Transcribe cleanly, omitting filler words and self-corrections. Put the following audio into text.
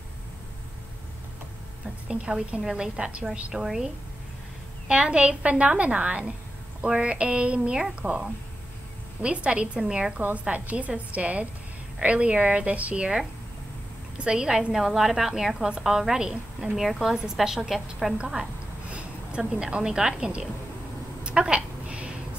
Let's think how we can relate that to our story. And a phenomenon or a miracle. We studied some miracles that Jesus did earlier this year, so you guys know a lot about miracles already. A miracle is a special gift from God, something that only God can do. Okay.